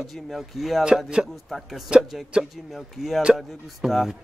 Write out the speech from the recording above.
De mel que ela degustar, que é só Jack de mel que ela degustar.